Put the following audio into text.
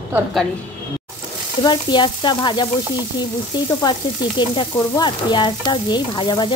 তরকারি। এবার পেঁয়াজটা ভাজা বসিয়েছি, বুঝতেই তো পারছো চিকেনটা করবো। আর পেঁয়াজটা যেই ভাজা ভাজা।